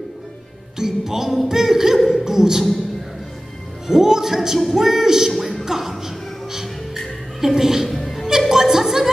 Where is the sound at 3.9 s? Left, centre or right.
Centre.